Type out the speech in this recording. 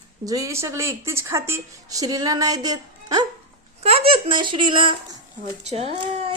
जुई सगळी एकटीच खाती, श्रीला नाही देत. हं? काय देत नाही श्रीला? अच्छा.